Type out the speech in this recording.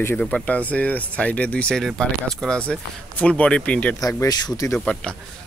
দোপাট্টা আছে, সাইডে দুই সাইডের পারে কাজ করা আছে, full body printed থাকবে, সুতি দোপাট্টা।